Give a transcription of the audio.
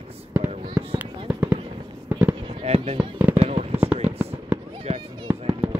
Fireworks. And then orchestrates Jacksonville's annual.